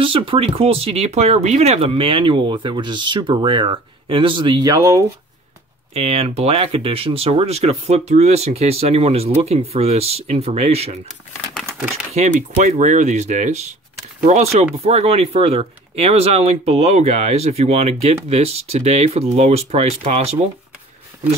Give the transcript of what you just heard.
This is a pretty cool CD player. We even have the manual with it, which is super rare. And this is the yellow and black edition. So we're just going to flip through this in case anyone is looking for this information, which can be quite rare these days. We're also, before I go any further, Amazon link below, guys, if you want to get this today for the lowest price possible. I'm just